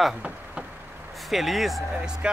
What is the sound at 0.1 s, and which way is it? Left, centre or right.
Vehicle, centre.